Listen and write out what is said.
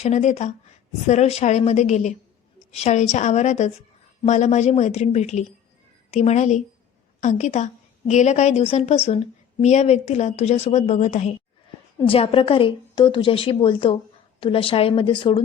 न देता सरळ शाळेमध्ये गेले. शाळेच्या आवारातच मला माझी मैत्रीण भेटली. ती म्हणाली, अंकिता, गेल्या काही दिवसांपासून मी या व्यक्तीला तुझ्यासोबत बघत आहे. ज्या प्रकारे तो तुझ्याशी बोलतो, तुला शाळेमध्ये सोडून.